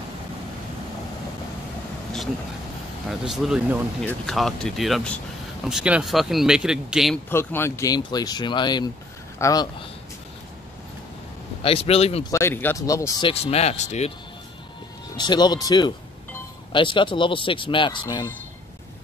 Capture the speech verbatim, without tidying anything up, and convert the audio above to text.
Just, all right, there's literally no one here to talk to, dude. I'm just, I'm just gonna fucking make it a game, Pokemon gameplay stream. I am, I don't. I just barely even played. He got to level six max, dude. Just hit level two. I just got to level six max, man.